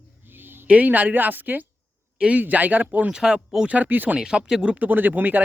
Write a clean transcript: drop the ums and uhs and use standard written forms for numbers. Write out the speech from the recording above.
এই নারীরা আজকে এই জায়গার পৌঁছার পিছনে সবচেয়ে গুরুত্বপূর্ণ যে ভূমিকা।